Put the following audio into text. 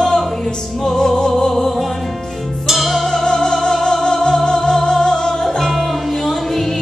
Glorious morn. Fall on your knees.